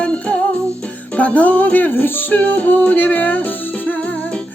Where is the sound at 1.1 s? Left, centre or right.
Left.